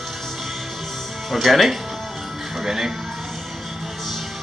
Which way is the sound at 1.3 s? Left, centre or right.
Centre.